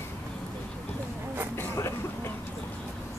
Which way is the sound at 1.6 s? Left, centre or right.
Left.